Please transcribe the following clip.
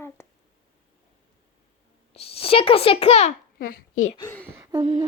Şaka şaka. Heh, iyi.